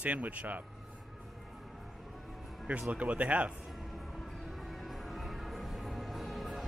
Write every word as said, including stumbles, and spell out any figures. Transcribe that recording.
Sandwich shop. Here's a look at what they have.